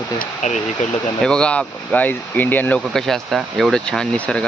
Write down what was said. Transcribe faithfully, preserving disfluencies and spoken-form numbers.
अरे, इकडलं त्यांना. हे बघा गाईज, इंडियन लोक कसे असतात, एवढं छान निसर्ग.